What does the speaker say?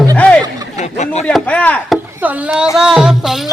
ஏய், உன்னுடைய பெயர்? சொல்லவா? சொல்ல.